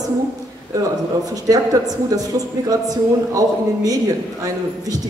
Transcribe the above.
Also verstärkt dazu, dass Fluchtmigration auch in den Medien eine wichtige